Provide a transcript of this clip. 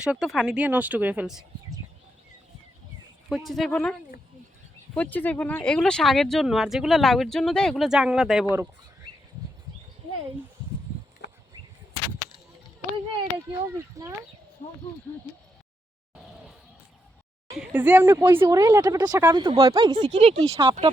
শাক তো ফানি দিয়ে নষ্ট করে ফেলছে। পচে যাইব না, পচে যাইব না। এগুলো শাকের জন্য, আর যেগুলো লাউয়ের জন্য দেয় এগুলো জাংলা দেয় বড়। ওই যে এটা কি অফিস না? যে এমনি কইছি ওরে লেটা পেটা শাক, আমি তো ভয় পাই গেছি, কি রে কি সাপটা।